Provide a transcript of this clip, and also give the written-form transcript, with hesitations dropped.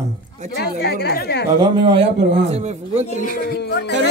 Gracias, gracias. La dama iba allá, pero Se me fugó entre.